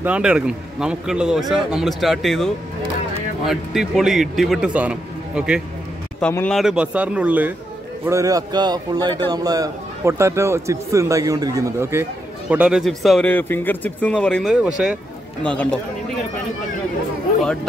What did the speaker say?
ഇതാണ്ട് കിടക്കുന്നു നമുക്കുള്ള ദോശ. നമ്മൾ സ്റ്റാർട്ട് ചെയ്തു. അടിപൊളി ഇടിവെട്ട് സാധനം. ഓക്കെ, തമിഴ്നാട് ബസാറിന്റെ ഉള്ളിൽ ഇവിടെ ഒരു അക്ക ഫുള്ളായിട്ട് നമ്മളെ potato chips ഉണ്ടാക്കിക്കൊണ്ടിരിക്കുന്നുണ്ട്. Okay, potato chips അവർ ഫിംഗർ ചിപ്സ് എന്ന് പറയുന്നത്. പക്ഷേ എന്നാ കണ്ടോ,